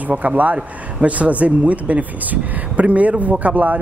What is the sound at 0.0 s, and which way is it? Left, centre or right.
Speech, right.